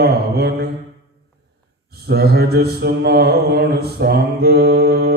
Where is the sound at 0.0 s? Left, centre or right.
Right.